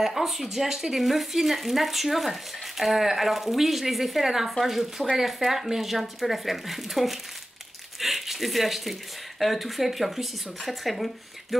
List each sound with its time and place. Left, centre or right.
0.0 s speech: centre
8.0 s a sound: centre
9.4 s speech: centre